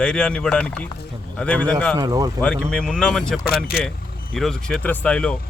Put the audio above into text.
ధైర్యాన్ని ఇవ్వడానికి, అదేవిధంగా వారికి మేమున్నామని చెప్పడానికే ఈరోజు క్షేత్రస్థాయిలో.